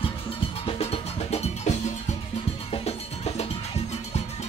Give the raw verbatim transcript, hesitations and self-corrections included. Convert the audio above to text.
(no speech)